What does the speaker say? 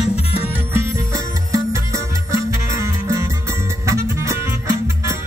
(no speech)